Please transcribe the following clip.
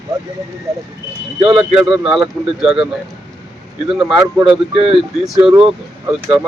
ಕೇವಲ ಕೇಳಿದ್ರೆ 4 ಗುಂಟೆ ಜಾಗ ನಾವು ಇದನ್ನ ಮಾಡ್ಕೊಡೋದಕ್ಕೆ DC ಅವರು ಅದು ಕ್ರಮ.